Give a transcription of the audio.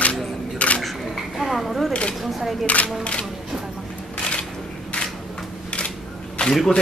多分ルールで禁止されていると思いますので、使いません。ミルコ。